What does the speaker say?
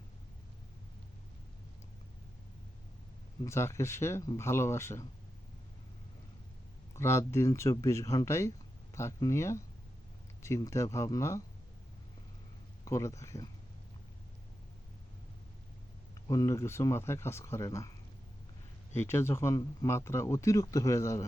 যাকে সে ভালোবাসে, রাত দিন 24 ঘন্টাই তাকে নিয়ে চিন্তা ভাবনা করে থাকে, অন্য কিছু মাথায় কাজ করে না। এইটা যখন মাত্রা অতিরিক্ত হয়ে যাবে।